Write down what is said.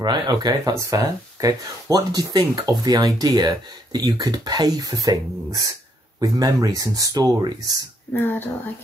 Right, okay, that's fair. Okay. What did you think of the idea that you could pay for things with memories and stories? No, I don't like